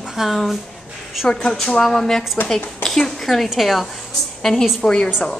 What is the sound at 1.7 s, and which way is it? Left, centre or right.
A woman's voice, centre.